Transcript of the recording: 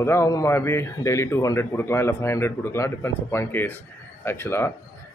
அவங்க maybe daily 200 கொடுக்கலாம், இல்லை 500 கொடுக்கலாம், depends upon case ஆக்சுவலாக.